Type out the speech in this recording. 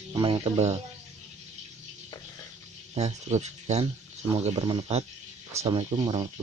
sama yang tebal. Ya, cukup sekian, semoga bermanfaat. Assalamualaikum warahmatullahi.